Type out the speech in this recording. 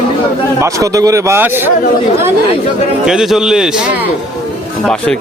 বাঁশ কত করে? বাঁশ কেজি 40। বাঁশের।